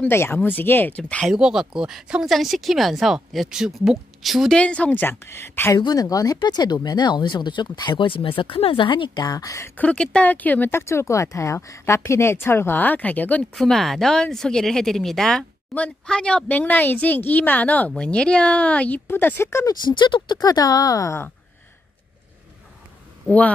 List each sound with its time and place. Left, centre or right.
0.0 s speech: left
1.2 s speech: centre
4.6 s speech: centre; by 5.8 s left
5.8 s speech: left
9.8 s speech: centre
13.6 s speech: centre
19.0 s speech: left
19.6 s speech: left
20.3 s a woman's voice: left